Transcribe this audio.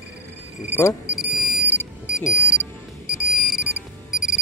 Opa. Aqui.